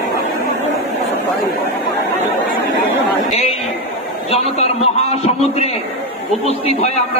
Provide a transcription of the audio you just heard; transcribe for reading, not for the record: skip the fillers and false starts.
এই জনতার মহাসমুদ্রে উপস্থিত হয়ে আমরা।